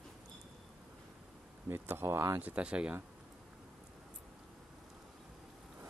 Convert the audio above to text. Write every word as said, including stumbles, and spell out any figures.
Bu yerda havo ancha tashlagan.